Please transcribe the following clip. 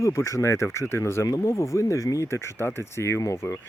Ви починаєте вчити іноземну мову, ви не вмієте читати цією мовою.